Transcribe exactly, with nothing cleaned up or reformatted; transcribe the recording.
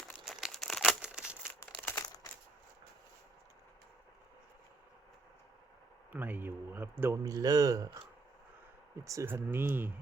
ไม่อยู่ครับ โดมิลเลอร์ มิตสึฮันนี่